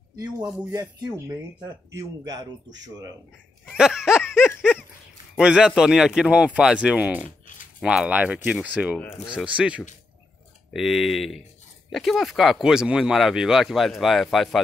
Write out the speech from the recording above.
E uma mulher ciumenta e um garoto chorão. Pois é, Toninho, aqui nós vamos fazer uma live aqui no seu sítio. E aqui vai ficar uma coisa muito maravilhosa que vai fazer.